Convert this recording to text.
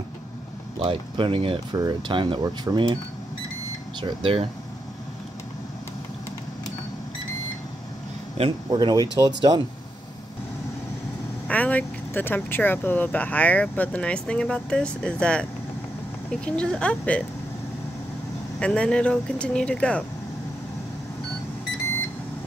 Like putting it for a time that works for me. Start there. And we're gonna wait till it's done. I like the temperature up a little bit higher, but the nice thing about this is that you can just up it and then it'll continue to go.